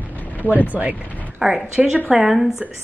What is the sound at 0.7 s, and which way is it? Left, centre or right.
Speech, right.